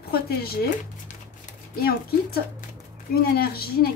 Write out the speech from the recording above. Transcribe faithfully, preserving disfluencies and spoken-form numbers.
Protégé et on quitte une énergie négative.